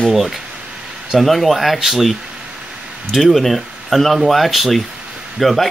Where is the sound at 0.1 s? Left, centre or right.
Centre.